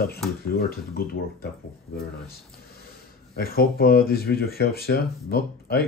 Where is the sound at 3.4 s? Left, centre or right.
Left.